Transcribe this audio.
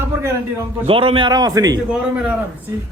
কাপড় গ্যারান্টি, রং গরমে আরাম আসেনি? গরমের আরাম।